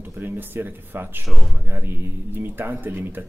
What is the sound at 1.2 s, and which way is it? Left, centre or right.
Speech, centre.